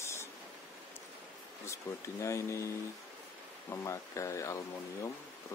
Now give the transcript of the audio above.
Terus bodinya ini memakai aluminium.